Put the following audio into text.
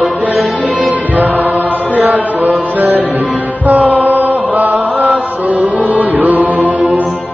Krásy až zložený ohlasujú.